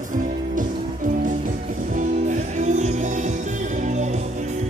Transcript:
And we can feel.